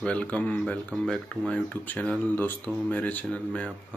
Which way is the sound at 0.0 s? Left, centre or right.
Centre.